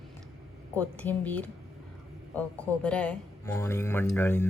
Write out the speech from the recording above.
कोथिंबीर, खोबरं आहे. मॉर्निंग मंडळी.